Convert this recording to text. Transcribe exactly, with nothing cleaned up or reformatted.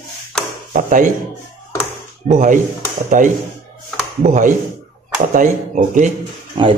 Patay. Buhay. Patay. Buhay. Patay. Okay. Mga